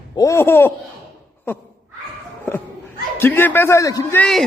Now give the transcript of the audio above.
오! 김재인 뺏어야죠, 김재인!